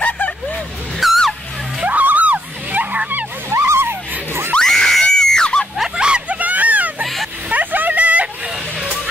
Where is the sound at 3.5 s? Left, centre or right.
Right.